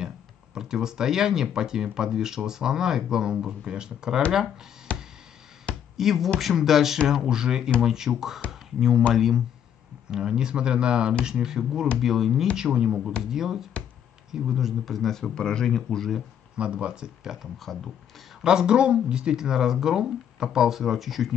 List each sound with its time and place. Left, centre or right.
0.6 s speech: centre
4.9 s a sound: left
5.9 s speech: centre
10.0 s speech: centre
16.5 s speech: right
17.6 s speech: centre
18.4 s speech: centre